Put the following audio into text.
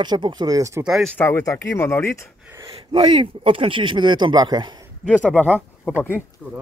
Zaczepu, który jest tutaj, stały taki, monolit. No i odkręciliśmy tutaj tą blachę. Gdzie jest ta blacha, chłopaki?